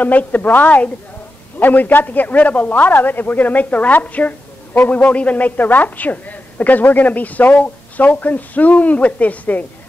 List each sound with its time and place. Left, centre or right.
0.0 s a man's voice: left